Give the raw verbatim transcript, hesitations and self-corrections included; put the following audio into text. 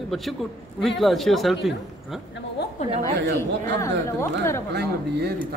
But she could weak lah, she was helping. Huh? நம்ம walk பண்ண Yeah, yeah, walk up the walk வேற climb அப்படி ஏறி.